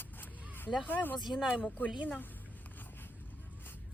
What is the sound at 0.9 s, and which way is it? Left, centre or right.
Speech, left.